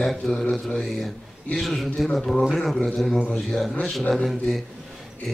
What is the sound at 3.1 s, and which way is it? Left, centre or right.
Speech, left.